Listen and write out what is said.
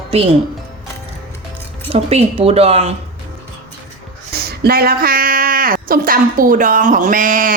ปิ้ง ท็อปปิ้งปูดอง ได้แล้วค่ะส้มตำปูดองของแม่